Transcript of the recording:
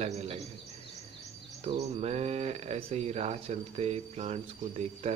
अलग अलग है। तो मैं ऐसे ही राह चलते प्लांट्स को देखता।